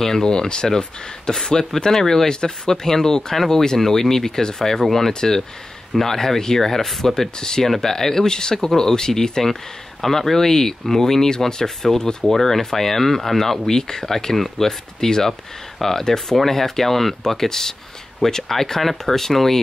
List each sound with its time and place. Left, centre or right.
0.0 s speech: centre
7.2 s speech: centre
10.0 s speech: centre